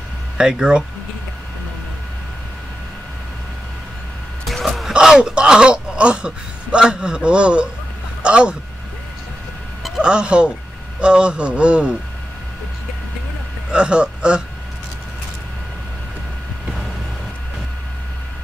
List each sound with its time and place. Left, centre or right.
0.4 s a man's voice: centre
4.5 s speech: centre
10.0 s a man's voice: centre
13.7 s speech: centre